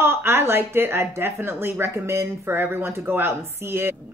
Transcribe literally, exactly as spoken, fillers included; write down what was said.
I liked it. I definitely recommend for everyone to go out and see it.